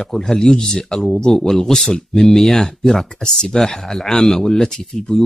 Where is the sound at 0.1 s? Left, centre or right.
Centre.